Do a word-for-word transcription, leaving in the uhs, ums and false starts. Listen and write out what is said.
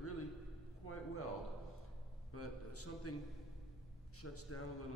Really quite well, but something shuts down a little.